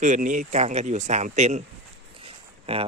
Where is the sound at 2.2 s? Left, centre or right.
Right.